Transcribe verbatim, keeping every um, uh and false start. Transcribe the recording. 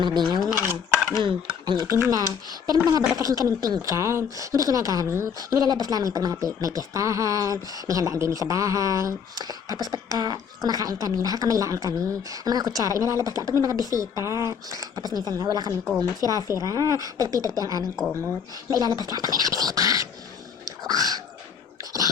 Mga bingaw na. Mm, ang itim na. Pero may mga babasahin kaming pinggan. Hindi ginagamit. Inilalabas lamang pag mga pi- may piyestahan, may handaan din sa bahay. Tapos pagka kumakain kami, nakakamay lang kami. Ang mga kutsara, inilalabas lang pag may mga bisita. Tapos minsan nga, wala kaming kumot. Sira-sira. Tagpi-tagpi ang aming kumot. Nailalabas lang pag may mga bisita. Wow.